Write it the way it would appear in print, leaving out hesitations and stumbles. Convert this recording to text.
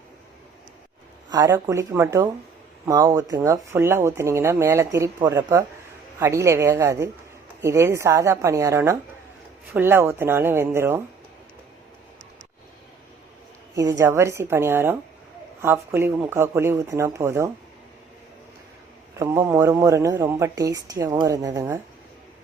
அரை குழிக்கு மட்டும் மாவு ஊற்றுங்க. ஃபுல்லாக ஊற்றுனீங்கன்னா மேலே திருப்பி போடுறப்ப அடியில் வேகாது. இதே இது சாதா பணியாரம்னா ஃபுல்லாக ஊற்றினாலும் வெந்துடும். இது ஜவ்வரிசி பணியாரம். ஆஃப் குழி முக்கால் குழி ஊற்றினா போதும். ரொம்ப மொறுமொறுன்னு ரொம்ப டேஸ்டியாகவும் இருந்ததுங்க.